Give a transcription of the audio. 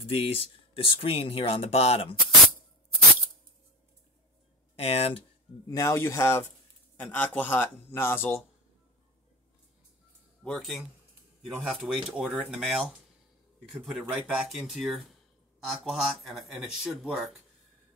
The screen here on the bottom. And now you have an AquaHot nozzle working. You don't have to wait to order it in the mail. You could put it right back into your AquaHot and it should work.